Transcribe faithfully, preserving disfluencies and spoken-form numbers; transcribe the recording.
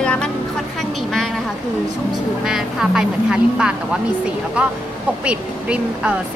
เนื้อมันค่อนข้างดีมากนะคะ คือชุ่มชื้นมาก ทาไปเหมือนทาลิปบาล์มแต่ว่ามีสี แล้วก็ปกปิดริมเอ่อ